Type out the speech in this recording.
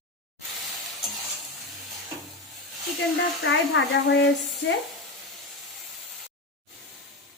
চিকেনটা প্রায় ভাজা হয়ে এসছে।